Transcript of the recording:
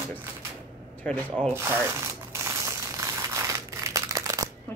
Just tear this all apart.